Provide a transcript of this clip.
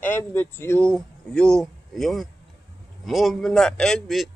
Head with you, you, you. Moving the head with.